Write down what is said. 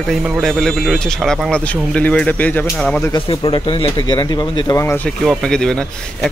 একটা Himal board available রয়েছে, সারা বাংলাদেশে হোম ডেলিভারিটা পেয়ে যাবেন। আর আমাদের কাছ থেকে প্রোডাক্টটা নিলে একটা গ্যারান্টি পাবেন, যেটা বাংলাদেশে কেউ আপনাকে দেবে না।